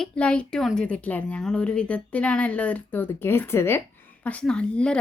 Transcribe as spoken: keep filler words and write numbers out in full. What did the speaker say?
Light on ചെയ്തിട്ടില്ലായിരുന്നു. ഞങ്ങൾ ഒരു വിധത്തിലാണ് എല്ലാം എടുത്ത് ഒതുക്കി വെച്ചത്. പക്ഷെ നല്ല.